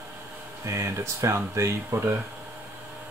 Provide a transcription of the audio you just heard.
And it's found the Buddha.